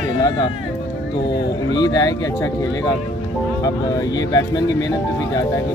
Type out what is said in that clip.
खेला था, तो उम्मीद है कि अच्छा खेलेगा। अब ये बैट्समैन की मेहनत पे भी जाता है कि।